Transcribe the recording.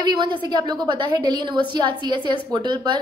Everyone, जैसे कि आप लोगों को पता है दिल्ली यूनिवर्सिटी आज CSAS portal पर।